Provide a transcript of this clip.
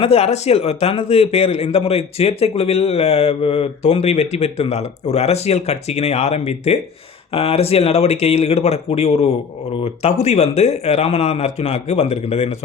தனது பேரில் இந்த முறை சுயேட்சை குழுவில் தோன்றி வெற்றி பெற்றிருந்தாலும் ஒரு அரசியல் கட்சியினை ஆரம்பித்து அரசியல் நடவடிக்கையில் ஈடுபடக்கூடிய ஒரு தகுதி வந்து ராமநாதன் அர்ச்சுனாவுக்கு வந்திருக்கின்றது. என்ன.